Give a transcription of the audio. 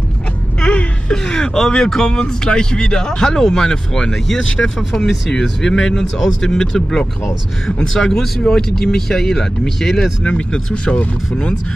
Oh, wir kommen uns gleich wieder. Hallo meine Freunde, hier ist Stefan von Mysterious. Wir melden uns aus dem Mitte-Block raus. Und zwar grüßen wir heute die Michaela. Die Michaela ist nämlich eine Zuschauerin von uns.